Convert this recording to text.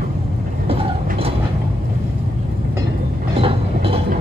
(no speech)